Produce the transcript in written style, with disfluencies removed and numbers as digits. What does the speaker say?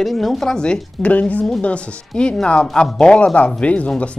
Não trazer grandes mudanças. E a bola da vez, vamos assim